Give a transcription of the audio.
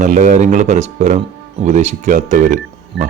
നല്ല കാര്യങ്ങൾ പരസ്പരം ഉപദേശിക്കാത്തവർ.